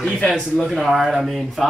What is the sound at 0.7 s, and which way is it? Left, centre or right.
Speech, centre.